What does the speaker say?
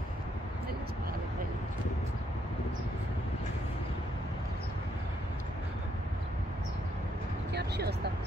Nelle spalle, bello. Chiar și ăsta.